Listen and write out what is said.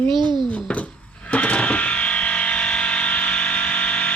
นี่